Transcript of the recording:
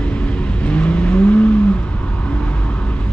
(no speech)